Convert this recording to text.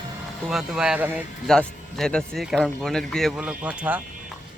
ফুফাতো ভাই আর আমি জাস্ট যাইতাছি, কারণ বোনের বিয়ে বলে কথা।